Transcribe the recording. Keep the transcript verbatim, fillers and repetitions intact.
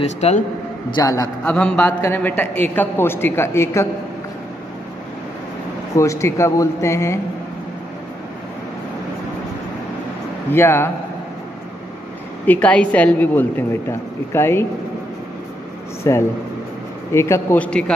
Crystal जालक। अब हम बात करें बेटा एकक कोष्ठिका, एकक कोष्ठिका बोलते हैं या इकाई सेल भी बोलते हैं बेटा, इकाई सेल, एकक कोष्ठिका।